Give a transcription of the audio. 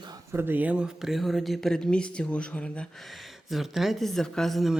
Продаємо в пригороді передмісті Ужгорода. Звертайтесь за вказаними.